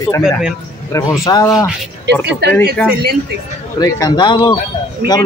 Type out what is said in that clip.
Súper bien. Reforzada, ortopédica, excelente. Trae candado. Miren.